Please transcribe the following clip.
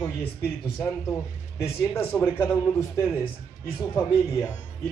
Y Espíritu Santo, descienda sobre cada uno de ustedes y su familia. Y